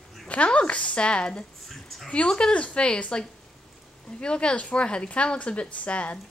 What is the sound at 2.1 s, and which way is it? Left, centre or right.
Speech, centre.